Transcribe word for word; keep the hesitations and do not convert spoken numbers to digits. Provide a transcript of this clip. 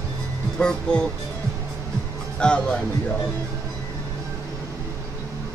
Purple eyeliner, y'all.